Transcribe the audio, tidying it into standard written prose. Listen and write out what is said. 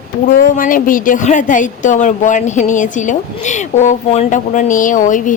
পুরো মানে ভিডিও করার দায়িত্ব আমার বর নিয়ে নিয়েছিল। ও ফোনটা পুরো নিয়ে ওই।